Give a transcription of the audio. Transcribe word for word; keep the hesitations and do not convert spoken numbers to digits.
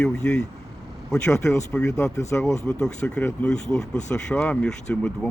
Їй почати розповідати за розвиток секретної служби С Ш А між цими двома.